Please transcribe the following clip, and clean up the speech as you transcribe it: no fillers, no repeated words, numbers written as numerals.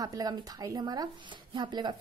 पे लगा मिथाइल हमारा, यहाँ पे लगा।